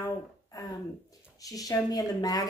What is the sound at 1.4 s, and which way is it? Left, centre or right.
A woman's voice, left.